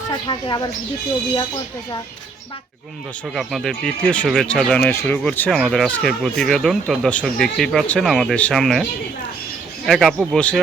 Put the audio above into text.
থাকে আবার দ্বিতীয় বিয়া করতে চায়। আলাইকুম দর্শক, আপনাদের প্রীতি ও শুভেচ্ছা জানিয়ে শুরু করছি আমাদের আজকের প্রতিবেদন। তো দর্শক দেখতেই পাচ্ছেন আমাদের সামনে এক আপু বসে।